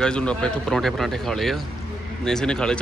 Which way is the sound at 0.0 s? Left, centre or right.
Centre.